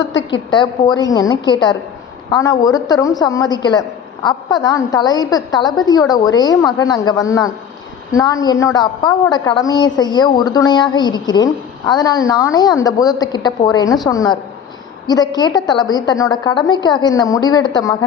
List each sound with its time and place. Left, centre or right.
0.0 s a woman's voice: left
0.5 s a woman's voice: centre